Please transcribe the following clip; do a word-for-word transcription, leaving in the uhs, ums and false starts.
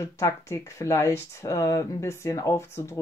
Taktik vielleicht äh, ein bisschen aufzudröseln.